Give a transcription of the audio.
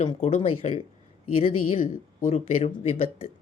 கொடுமைகள், இறுதியில் ஒரு பெரும் விபத்து.